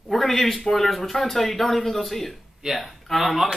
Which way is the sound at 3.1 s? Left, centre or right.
Centre.